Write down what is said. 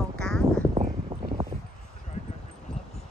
Con cá nè.